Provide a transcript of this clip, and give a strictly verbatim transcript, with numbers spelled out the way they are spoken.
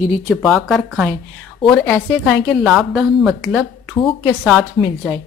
गिरी चबा कर खाएं और ऐसे खाएं कि लाभ दहन मतलब थूक के साथ मिल जाए।